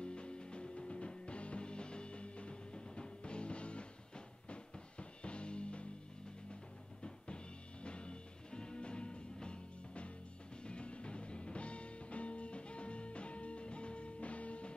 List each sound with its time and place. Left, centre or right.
0.0 s music: left